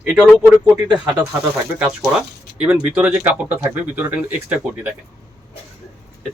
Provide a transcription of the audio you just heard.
এটা হলো উপরে কোটিতে হাতা হাতা থাকবে কাজ করা, ইভেন ভিতরে যে কাপড়টা থাকবে ভিতরে কিন্তু এক্সট্রা কোটি দেখেন।